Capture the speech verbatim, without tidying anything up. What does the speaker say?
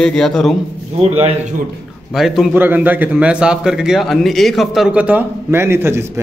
गया था रूम। झूठ गाइस झूठ। भाई तुम पूरा गंदा किया था, मैं साफ करके गया। अन्य एक हफ्ता रुका था, मैं नहीं था जिस पे।